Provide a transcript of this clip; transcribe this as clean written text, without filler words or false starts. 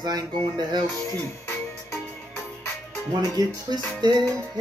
I ain't going to Hell Street. Wanna get twisted?